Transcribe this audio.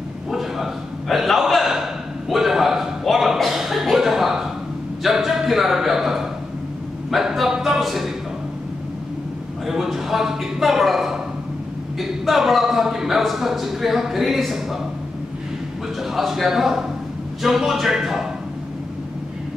वो जहाज। अरे लाउडर। वो जहाज। और लाउडर। वो जहाज जब जब किनारे पे आता था मैं तब तब उसे देखता था। अरे वो जहाज इतना बड़ा था, इतना बड़ा था कि मैं उसका जिक्र यहां कर ही नहीं सकता। वो जहाज क्या था? जंबो जेट था।